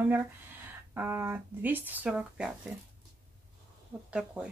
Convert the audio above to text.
Номер 245. Вот такой.